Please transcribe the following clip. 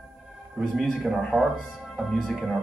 There was music in our hearts and music in our